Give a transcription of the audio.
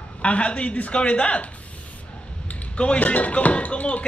And how did you discover that? ¿Cómo hiciste? ¿Cómo?